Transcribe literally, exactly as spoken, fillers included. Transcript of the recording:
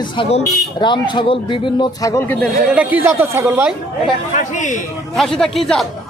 ছাগল, রাম ছাগল, বিভিন্ন ছাগল কিন্তু এনেছে। এটা কি জাতের ছাগল ভাই? এটা খাসিটা কি জাত?